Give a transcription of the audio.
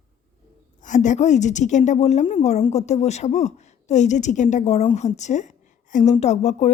আর দেখো এই যে চিকেনটা বললাম না গরম করতে বসাবো, তো এই যে চিকেনটা গরম হচ্ছে, একদম টকবক করে।